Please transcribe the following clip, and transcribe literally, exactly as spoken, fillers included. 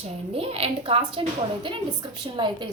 చేయండి. And cost and code అయితే నేను డిస్క్రిప్షన్లో అయితే.